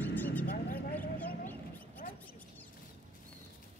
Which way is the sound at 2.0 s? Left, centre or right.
Left.